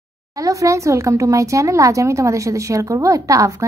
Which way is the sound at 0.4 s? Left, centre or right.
Right.